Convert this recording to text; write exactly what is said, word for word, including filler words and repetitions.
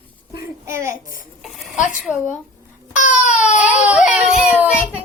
Evet. Aç baba. En sevdiğim zeytin.